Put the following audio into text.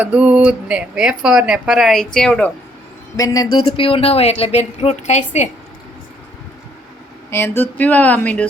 દૂધ ને વેફર ને ફરાળી ચેવડો. બેનને દૂધ પીવું ન હોય એટલે બેન ફ્રૂટ ખાય છે. અહીંયા દૂધ પીવા માંડ્યું.